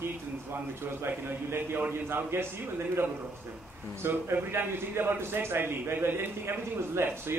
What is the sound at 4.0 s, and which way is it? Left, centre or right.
A man's voice, right.